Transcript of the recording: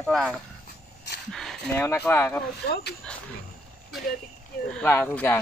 นักล่าครับ แนวนักล่าครับ ล่าทุกอย่าง